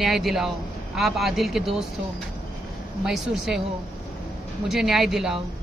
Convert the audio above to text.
न्याय दिलाओ. आप आदिल के दोस्त हो, मैसूर से हो, मुझे न्याय दिलाओ.